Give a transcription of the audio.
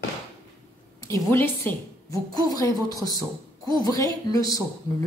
Et vous laissez, vous couvrez votre seau, couvrez le seau, ne le